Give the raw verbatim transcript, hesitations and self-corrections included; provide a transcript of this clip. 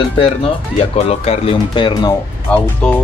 El perno y a colocarle un perno auto.